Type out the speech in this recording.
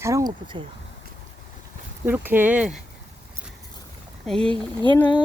자란 거 보세요. 이렇게 얘는.